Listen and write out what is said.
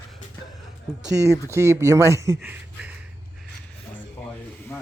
ขี่ปีใหม่ คอยขึ้นมา